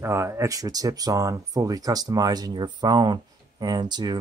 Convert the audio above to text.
extra tips on fully customizing your phone and to